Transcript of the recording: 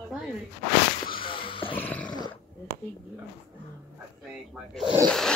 But the thing is, though. I think my favorite.